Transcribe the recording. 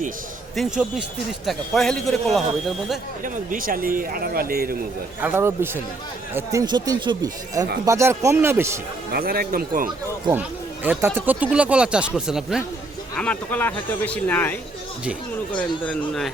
320-30 টাকা। কয় হালি করে কলা হবে এটার মধ্যে? এটা আমার 20 আলি, 18 আলি এরকম করে। 18-20 হালি। 300, 320। এখন কি বাজার কম না বেশি? বাজার একদম কম। কম। তাতে কতগুলো কলা চাষ করছেন আপনি? আমার তো কলা হয়তো বেশি নাই। জি। মনে করেন ধরেন।